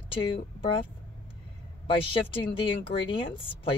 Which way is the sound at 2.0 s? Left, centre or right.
Left.